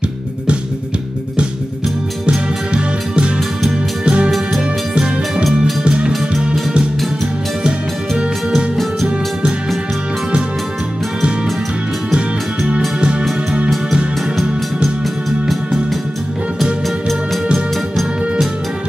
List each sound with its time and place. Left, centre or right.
4.0 s music: right
5.3 s music: centre
5.9 s music: centre
12.6 s music: right
15.4 s music: centre